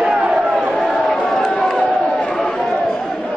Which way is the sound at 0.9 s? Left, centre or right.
Centre.